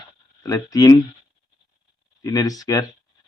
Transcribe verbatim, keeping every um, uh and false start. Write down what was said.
তাহলে তিন, তিনের স্কোয়ার।